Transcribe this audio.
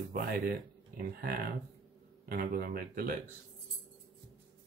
Divide it in half, and I'm going to make the legs.